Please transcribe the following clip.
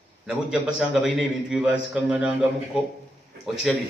Nabo ojja basanga balina ebintu bye basikaŋŋanangamuko, okirabye.